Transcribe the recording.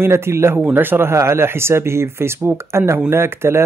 له نشرها على حسابه بفيسبوك أن هناك.